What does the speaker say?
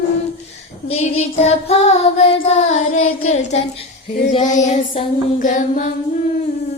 വിവിധ ഭാവധാരകൾ തൻ ഹൃദയ സംഗമം.